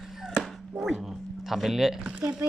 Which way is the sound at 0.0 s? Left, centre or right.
Centre.